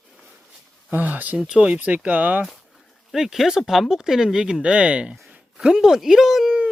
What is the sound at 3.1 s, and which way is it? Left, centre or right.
Speech, centre.